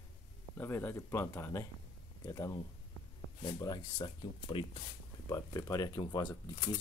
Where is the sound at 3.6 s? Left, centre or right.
Centre.